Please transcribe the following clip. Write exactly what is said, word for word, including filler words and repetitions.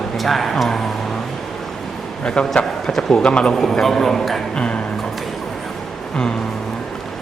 ใช่ อ๋อ แล้วก็จับพลัดจับผลูก็มารวมกลุ่มกัน ก็รวมกัน อืม ของสี่คนครับ อืม